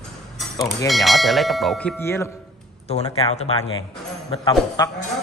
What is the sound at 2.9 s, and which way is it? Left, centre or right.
Speech, centre.